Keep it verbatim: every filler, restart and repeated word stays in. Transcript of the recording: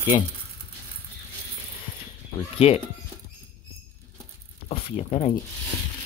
Quê? Porque... Ô, fia, peraí.